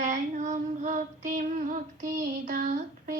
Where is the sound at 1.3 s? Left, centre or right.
Right.